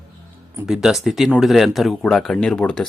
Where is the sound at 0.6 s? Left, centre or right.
Centre.